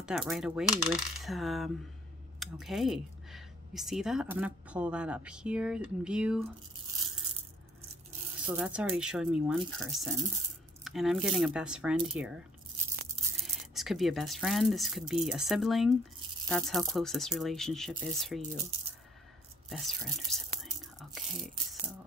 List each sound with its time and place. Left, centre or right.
0.0 s speech: centre
8.5 s speech: centre
13.7 s speech: centre
19.7 s speech: centre
20.8 s whispering: centre